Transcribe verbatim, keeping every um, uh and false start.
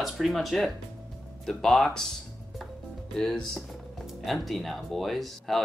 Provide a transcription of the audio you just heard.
That's pretty much it. The box is empty now, boys. Hell